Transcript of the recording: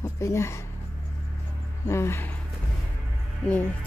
HP-nya. Nah, nih.